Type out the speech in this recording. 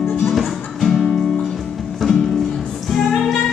Staring at